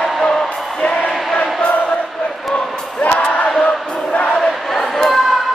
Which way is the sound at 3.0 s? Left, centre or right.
Left.